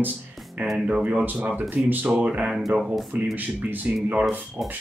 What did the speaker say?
And we also have the theme store, and hopefully we should be seeing a lot of options.